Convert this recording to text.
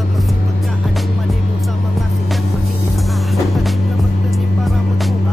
Masipag ka, anong mali mo sa mga sikat, maging isa ka. Tanim na magtanim para magbunga.